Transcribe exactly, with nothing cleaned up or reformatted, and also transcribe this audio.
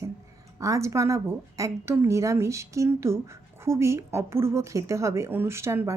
আজ বানাবো একদম নিরামিষ, কিন্তু খুবই অপূর্ব খেতে হবে অনুষ্ঠান।